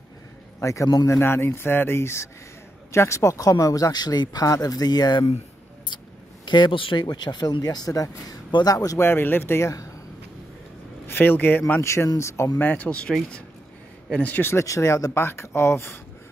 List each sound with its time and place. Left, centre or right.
0.6 s a man's voice: left
6.4 s speech: left
9.0 s speech: left
11.1 s speech: left
11.8 s speech: left
12.5 s speech: left
14.1 s speech: centre
14.4 s speech: left
15.1 s speech: left